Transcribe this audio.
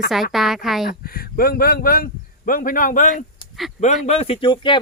สายตาใคร เบิ้งเบิ้งเบิ้งเบิ้งพี่น้องเบิ้งเบิ้งเบิ้งสิจูบแก้ม